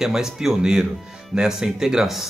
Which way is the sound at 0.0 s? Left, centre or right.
Centre.